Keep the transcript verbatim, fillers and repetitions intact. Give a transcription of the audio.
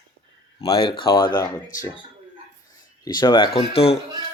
মায়ের খাওয়া দাওয়া হচ্ছে। এসব এখন তো।